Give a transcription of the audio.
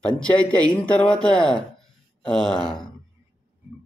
పంచాయతీ అయిన తర్వాత.